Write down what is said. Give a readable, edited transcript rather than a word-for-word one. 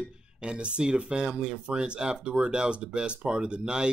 And to see the family and friends afterward, that was the best part of the night.